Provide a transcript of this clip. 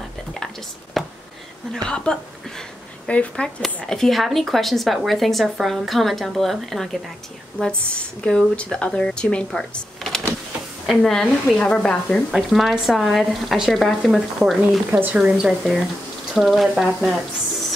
But yeah, just let her hop up. Ready for practice. If you have any questions about where things are from, comment down below and I'll get back to you. Let's go to the other two main parts. And then we have our bathroom. Like my side, I share a bathroom with Courtney because her room's right there. Toilet, bath mats.